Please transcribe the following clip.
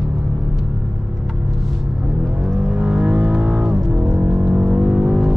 (no speech)